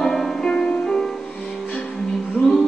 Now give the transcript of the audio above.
Как мне грустно.